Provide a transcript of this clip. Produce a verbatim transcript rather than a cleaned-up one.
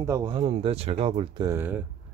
한다고 하는데 제가 볼 때.